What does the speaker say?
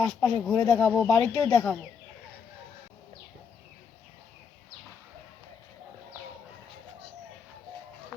আশপাশে ঘুরে দেখাবো, বাড়িতেও দেখাবো।